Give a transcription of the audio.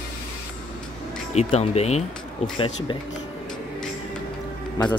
E também o Fastback. Mas a